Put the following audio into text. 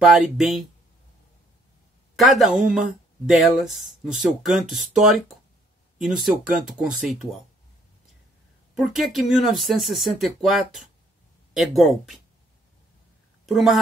Pare bem cada uma delas no seu canto histórico e no seu canto conceitual. Por que que 1964 é golpe? Por uma